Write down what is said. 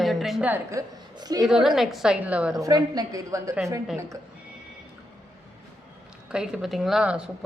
ட்ரெண்டாக இருக்கு. இது வந்து நெக் சைடில் வரும். ஃப்ரண்ட் நெக், இது வந்து ஃப்ரண்ட் நெக். கைக்கு பார்த்தீங்களா? சூப்பர்.